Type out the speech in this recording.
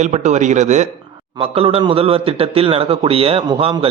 செயல்பட்டு வருகிறது. மக்களுடன் முதல்வர் திட்டத்தில் நடக்கக்கூடிய முகாம்கள்.